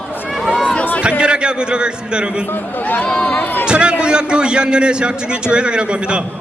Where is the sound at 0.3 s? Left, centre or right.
Centre.